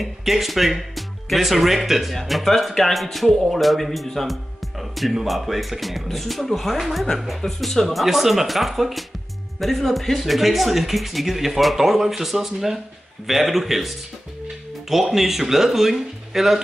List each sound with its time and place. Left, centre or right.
0.0 s speech: centre